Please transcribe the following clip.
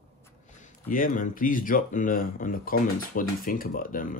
Yeah, man, please drop in the comments what do you think about them.